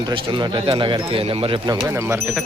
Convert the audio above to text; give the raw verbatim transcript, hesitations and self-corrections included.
Interest ఉన్నట్టయితే అన్నగారికి number చెప్పినాము, నెంబర్కి అయితే.